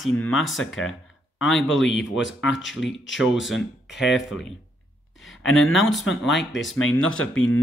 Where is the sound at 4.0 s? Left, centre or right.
Centre.